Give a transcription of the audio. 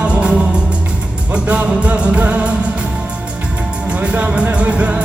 Вода, вода, вода, гойда мене, гойда.